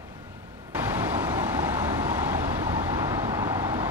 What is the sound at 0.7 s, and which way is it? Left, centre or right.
Vehicle, centre.